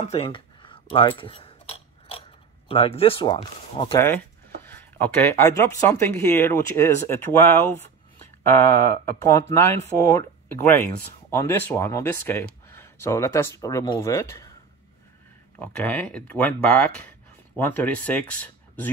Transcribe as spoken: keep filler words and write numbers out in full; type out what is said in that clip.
Something like, like this one, okay? Okay, I dropped something here, which is a twelve point nine four grains on this one, on this scale. So let us remove it. Okay, it went back one thirty-six.